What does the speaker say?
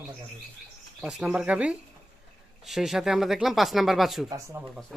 5 number গাভী, সেই সাথে আমরা দেখলাম 5 নাম্বার বাছুর। 5 নম্বর বাছুর।